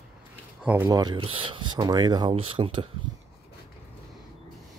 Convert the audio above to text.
Havlu arıyoruz. Sanayide havlu sıkıntı.